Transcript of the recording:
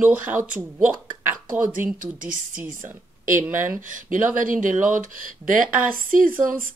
Know how to walk according to this season. Amen. Beloved in the Lord, there are seasons.